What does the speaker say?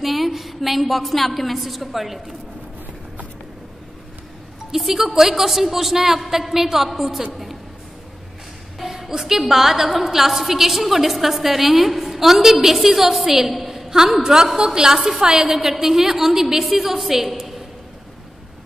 हैं, मैं इनबॉक्स में आपके मैसेज को पढ़ लेती हूँ। किसी को कोई क्वेश्चन पूछना है अब तक में तो आप पूछ सकते हैं। उसके बाद अब हम क्लासिफिकेशन को डिस्कस कर रहे हैं on the basis of sale। हम ड्रग को क्लासिफाई अगर करते हैं on the basis of sale।